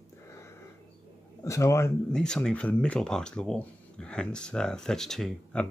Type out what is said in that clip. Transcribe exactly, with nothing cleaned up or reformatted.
So I need something for the middle part of the wall, hence uh, thirty-two, um,